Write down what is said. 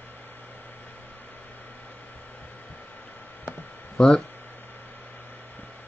5.